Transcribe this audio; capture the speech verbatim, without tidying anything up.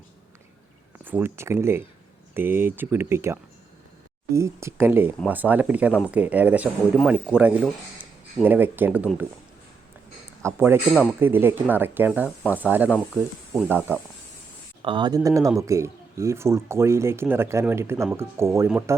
Full ചിക്കനിലെ തേച്ച് പിടിപ്പിക്കാം. ഈ ചിക്കനിലെ മസാല പിടിക്കാൻ നമുക്ക് ഏകദേശം ഒരു മണിക്കൂറെങ്കിലും ഇങ്ങനെ വെക്കേണ്ടതുണ്ട്. അപ്പോഴേക്കും നമുക്ക് ഇതിലേക്ക് നിറയ്ക്കേണ്ട മസാല നമുക്ക് ഉണ്ടാക്കാം. ആദ്യം തന്നെ നമുക്ക് ഈ ഫുൾ കോഴിയിലേക്ക് നിറയ്ക്കാൻ വേണ്ടിയിട്ട് നമുക്ക് കോഴിമുട്ട.